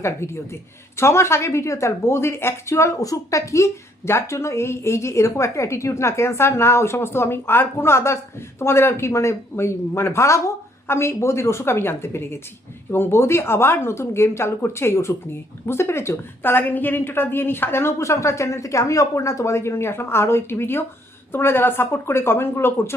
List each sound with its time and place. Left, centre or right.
0.0 s a woman's voice: left